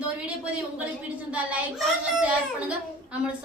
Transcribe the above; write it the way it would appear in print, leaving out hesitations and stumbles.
இந்த ஒரு வீடியோ பதிவு உங்களுக்கு பிடிச்சிருந்தா லைக் பண்ணுங்க, ஷேர் பண்ணுங்க, நம்மளோட.